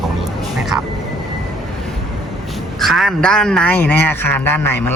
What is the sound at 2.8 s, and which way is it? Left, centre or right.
A man's voice, centre.